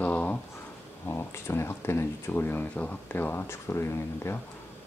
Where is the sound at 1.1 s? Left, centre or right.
Left.